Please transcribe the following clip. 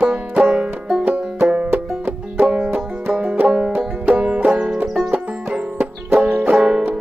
(no speech)